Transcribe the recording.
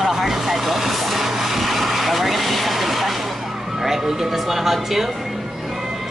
Put a heart inside both of them. But we're gonna do something special with them. All right, will you give this one a hug too?